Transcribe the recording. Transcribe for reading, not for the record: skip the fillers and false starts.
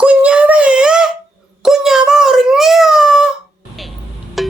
കുഞ്ഞാവേ, കുഞ്ഞാവ ഉറങ്ങിയോ?